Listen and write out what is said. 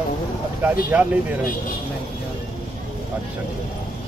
अधिकारी ध्यान नहीं दे रहे हैं? नहीं। अच्छा।